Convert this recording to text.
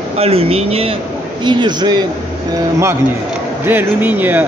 Алюминия или же магния. Для алюминия